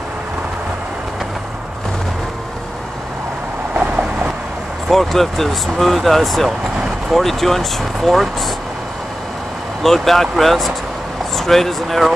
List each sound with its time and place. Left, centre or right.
3.7 s vehicle: right
4.8 s speech: centre
9.8 s speech: centre